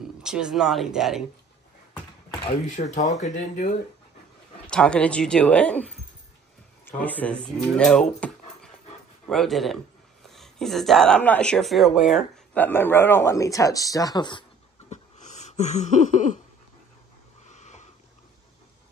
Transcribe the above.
She was naughty, Daddy. Are you sure Tonka didn't do it? Tonka, did you do it? Tonka, he says, nope. Ro did it. He says, Dad, I'm not sure if you're aware, but Monroe don't let me touch stuff.